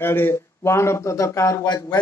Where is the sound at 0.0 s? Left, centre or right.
Left.